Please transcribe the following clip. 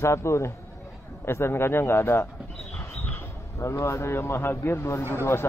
nih. STNK-nya nggak ada. Lalu ada Yamaha Gear 2021.